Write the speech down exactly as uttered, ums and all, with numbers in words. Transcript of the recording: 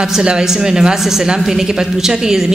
आप सल्लल्लाहु अलैहि वसल्लम ने नमाज से सलाम फेरने के बाद पूछा कि ये ज़मीन।